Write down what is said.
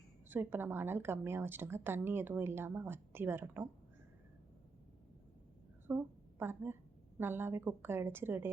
So இப்போ நம்ம அனல் கம்மியாக வச்சுடுங்க. தண்ணி எதுவும் இல்லாமல் வற்றி வரட்டும். ஸோ பாருங்கள், நல்லாவே குக் ஆகிடுச்சு, ரெடி.